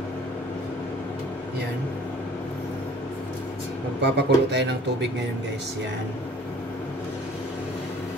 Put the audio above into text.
Yan. Magpapakulo tayo ng tubig ngayon guys. Yan.